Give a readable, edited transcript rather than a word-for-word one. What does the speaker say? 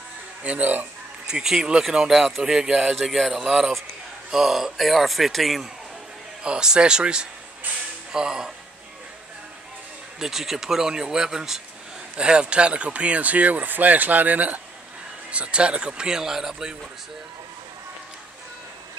And if you keep looking on down through here, guys, they got a lot of AR-15 accessories that you can put on your weapons. They have tactical pins here with a flashlight in it. It's a tactical pin light, I believe what it says.